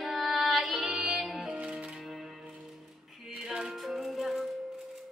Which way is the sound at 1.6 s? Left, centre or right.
Right.